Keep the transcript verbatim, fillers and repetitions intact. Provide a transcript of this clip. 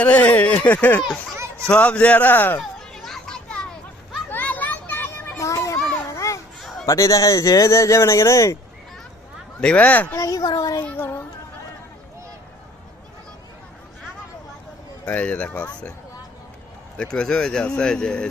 রে সব যারা পাটি দেখা যাচ্ছে, এই যে যাবে নাকি রে, দেখবে? কি করো, কি করো? এই যে দেখো আসছে, দেখতে পাচ্ছ? এই যে আসছে, এই যে।